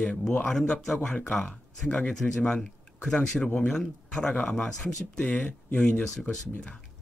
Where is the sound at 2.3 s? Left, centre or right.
Centre.